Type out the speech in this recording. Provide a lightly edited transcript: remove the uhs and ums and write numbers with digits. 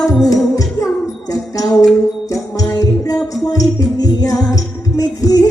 ไม่ยอม จะเก่าจะใหม่รับไว้เป็นเมีย ไม่คิด